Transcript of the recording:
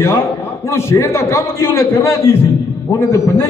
ہن اوہ شیر دا کم کی، اوہنے کرنا کی سی؟ اوہنے تے پنجا۔